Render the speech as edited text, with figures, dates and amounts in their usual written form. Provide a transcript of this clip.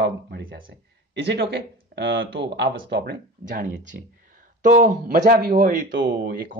મળી જશે. Is it okay? તો આ વસ્તુ આપણે જાણીએ જ છીએ. તો મજા આવી હોય તો એક.